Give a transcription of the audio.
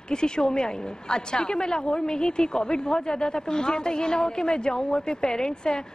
किसी शो में आई हूँ। अच्छा। क्योंकि मैं लाहौर में ही थी, कोविड बहुत ज़्यादा था, फिर मुझे था ये ना हो कि मैं जाऊँ और फिर पेरेंट्स हैं।